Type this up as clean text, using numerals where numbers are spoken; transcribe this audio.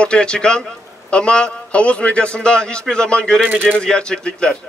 Ortaya çıkan ama havuz medyasında hiçbir zaman göremeyeceğiniz gerçeklikler.